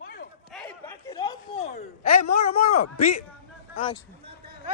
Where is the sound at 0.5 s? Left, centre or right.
Centre.